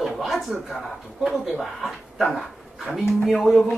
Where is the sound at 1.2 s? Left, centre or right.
Centre.